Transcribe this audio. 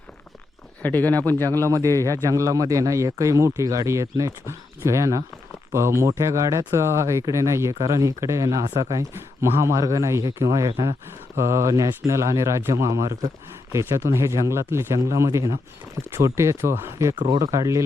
या ठिकाणी आपण जंगलामध्ये, ह्या जंगलामध्ये ना एकही मोठी गाडी येत नाही. ह्या ना मोठ्या गाड्याच इकडे नाही आहे, कारण इकडे आहे ना असा काही महामार्ग नाही आहे किंवा आहे ना नॅशनल आणि राज्य महामार्ग. याच्यातून हे जंगलामध्ये ना एक छोटे एक रोड काढलेला.